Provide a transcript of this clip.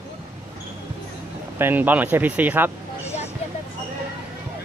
เป็นบอลของ KPC ครับ